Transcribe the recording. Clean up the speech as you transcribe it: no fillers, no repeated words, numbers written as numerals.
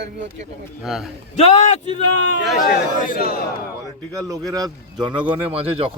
হ্যাঁ, পলিটিক্যাল লোকেরা জনগণের মাঝে যখন।